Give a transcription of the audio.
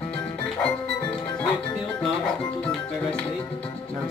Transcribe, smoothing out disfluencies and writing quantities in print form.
Você vê que tem outro lá, mas quando tu pegar isso aí. Não.